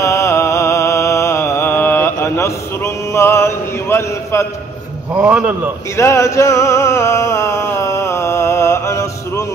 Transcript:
نصر الله والفتح. سبحان الله. إذا جاء نصر.